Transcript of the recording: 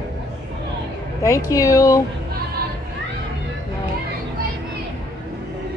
Thank you. Night.